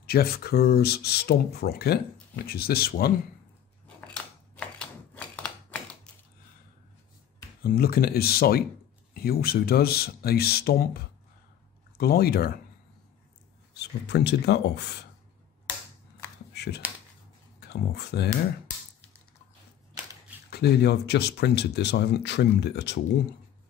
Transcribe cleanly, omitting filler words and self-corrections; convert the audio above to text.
Jeff Kerr's Stomp Rocket, which is this one. And looking at his site, he also does a Stomp glider. So I printed that off. That should come off there. Clearly I've just printed this, I haven't trimmed it at all.